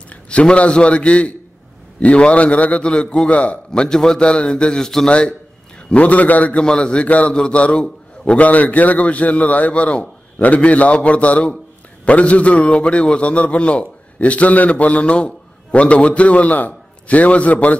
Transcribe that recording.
సింహరాశి వారికి ఈ వారం గ్రహగతులు ఎక్కువగా మంచి ఫలితాలను నిర్దేశిస్తున్నాయి. నూతన కార్యక్రమాల శ్రీకారం చుడతారు. ఒకనొక కీలక విషయంలో రాయబారం నడిపి లాభపడతారు. పరిస్థితులకు లోబడి ఓ సందర్భంలో ఇష్టం లేని పనులను కొంత ఒత్తిడి వలన చేయవలసిన పరిస్థితి.